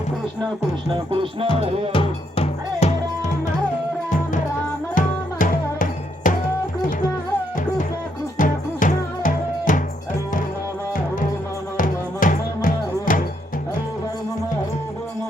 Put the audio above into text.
Krishna Krishna Krishna Hare Hare. Hare Ram Hare Ram Ram Ram Hare Hare. Hare Krishna Hare Krishna Krishna Krishna Hare Hare. Hare Rama Hare Rama Rama Rama Hare Hare. Hare Rama Hare Rama.